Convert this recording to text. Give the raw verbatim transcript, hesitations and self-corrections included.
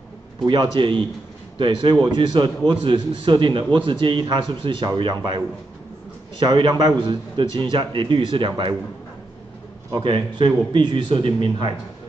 不要介意。对，所以我去设，我只设定了，我只介意它是不是小于两百五，小于两百五十的情形下，一律是两百五。OK，所以我必须设定 min height。